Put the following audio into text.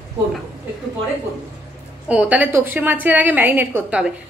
করবো, একটু পরে করবো। ও তাহলে তোপসে মাছের আগে ম্যারিনেট করতে হবে।